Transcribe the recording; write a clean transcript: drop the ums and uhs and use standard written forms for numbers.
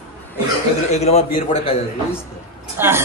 এগুলো আমার বিয়ের পরে কাজ আসবে, বুঝিস তো।